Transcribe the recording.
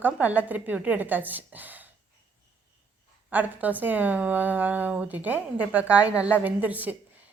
நல்லா திருப்பி விட்டு எடுத்தாச்சு. அடுத்த தோசையும் ஊற்றிட்டேன். இந்த இப்போ காய் நல்லா வெந்துருச்சு.